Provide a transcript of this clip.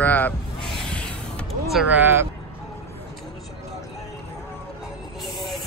Wrap. It's a wrap.